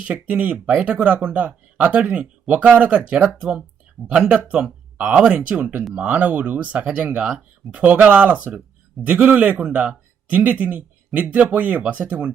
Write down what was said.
శక్తిని బయటకు రాకుండా అతడిని ఒకానొక జడత్వం, భండత్వం ఆవరించి ఉంటుంది. మానవుడు సహజంగా భోగలాలసుడు. దిగులు లేకుండా తిండి తిని నిద్రపోయే వసతి ఉంటే.